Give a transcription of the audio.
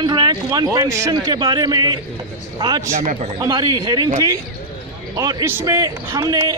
Rank one pension के बारे में आज हमारी हेयरिंग थी और इसमें हमने।